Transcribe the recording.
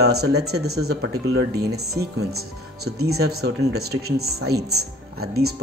So let's say this is a particular DNA sequence. So these have certain restriction sites at these